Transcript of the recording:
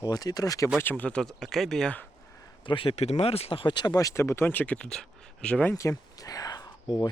От, і трошки бачимо, тут от акебія трохи підмерзла, хоча, бачите, бутончики тут живенькі. Ось.